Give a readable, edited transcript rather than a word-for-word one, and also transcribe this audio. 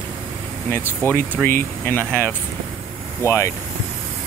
And it's 43 and a half wide.